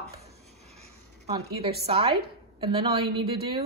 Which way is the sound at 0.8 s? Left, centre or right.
Right.